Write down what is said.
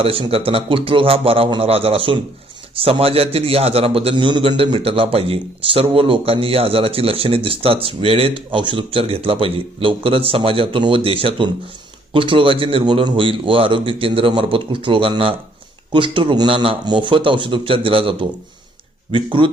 मार्गदर्शन करताना कुष्ठरोग हा बरा होणारा आजार असून समाजातील या आजाराबद्दल न्यूनगंड मिटला पाहिजे. सर्व लोकांनी या आजाराची लक्षणे दिसताच वेळेत औषधोपचार घेतला पाहिजे. लवकरच समाजातून व देशातून कुष्ठरोगाचे निर्मूलन होईल व आरोग्य केंद्रामार्फत कुष्ठरुग्णांना मोफत औषधोपचार दिला जातो. विकृत.